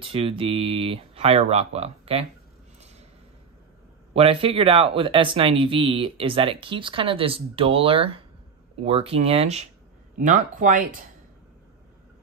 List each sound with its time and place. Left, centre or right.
0.0 s speech: centre
4.1 s speech: centre